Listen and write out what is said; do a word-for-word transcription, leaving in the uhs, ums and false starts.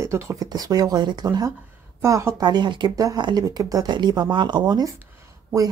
تدخل في التسوية وغيرت لونها، فهحط عليها الكبده. هقلب الكبده تقليبه مع القوانص.